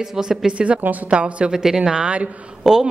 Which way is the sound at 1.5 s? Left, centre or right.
Centre.